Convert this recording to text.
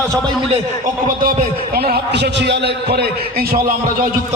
সবাই মিলে ঐক্যবদ্ধভাবে ওনার হাতকে শক্তিশালী করে ইনশাআল্লাহ আমরা জয়যুক্ত।